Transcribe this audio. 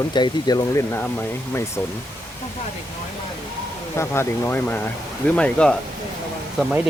นใจที่จะลงเล่นน้ำไหม ไม่สน ถ้าพาเด็กน้อยมาหรือ ถ้าพาเด็กน้อยมา หรือไม่ก็ สมัย